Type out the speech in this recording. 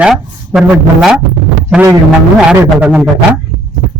తిరుపతి జిల్లా చంద్రగిరి మండలం ఆరేపల్లి రంగంపేట.